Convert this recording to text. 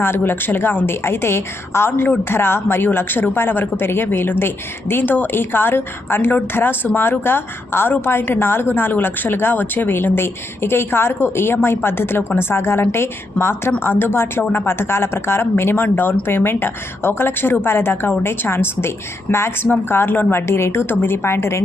లక్షలుగా ఉంది. అయితే ఆన్లోడ్ ధర మరియు ₹1,00,000 వరకు పెరిగే వీలుంది. దీంతో ఈ కారు అన్లోడ్ ధర సుమారుగా 6.44 లక్షలుగా వచ్చే వీలుంది. ఇక ఈ కారుకు ఈఎంఐ పద్ధతిలో కొనసాగాలంటే మాత్రం అందుబాటులో ఉన్న పథకాల ప్రకారం minimum down payment ₹1 లక్ష దాకా ఉండే ఛాన్స్ ఉంది. Maximum car loan వడ్డీ రేటు 9.